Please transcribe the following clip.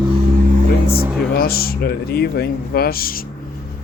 В принципі, ваш рівень, ваш.